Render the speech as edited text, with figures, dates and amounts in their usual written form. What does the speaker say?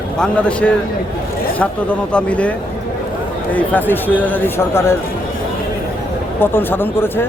বাংলাদেশের ছাত্র জনতা মিলে এই ফ্যাসিস্ট স্বৈরাচারী সরকারের পতন সাধন করেছে।